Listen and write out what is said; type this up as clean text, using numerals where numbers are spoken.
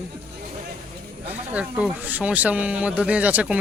একটু সমস্যার মধ্যে দিয়ে যাচ্ছে।